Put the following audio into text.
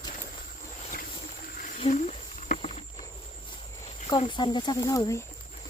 เห็น กล้องสั่นจ้ะพี่น้องเอ้ย